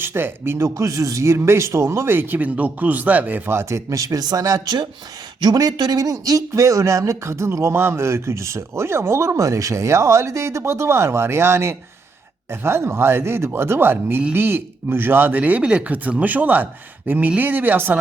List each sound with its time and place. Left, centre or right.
0.0 s speech: right
0.7 s speech: right